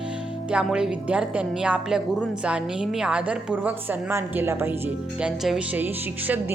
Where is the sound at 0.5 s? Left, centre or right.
Centre.